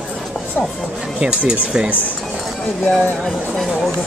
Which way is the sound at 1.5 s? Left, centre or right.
Right.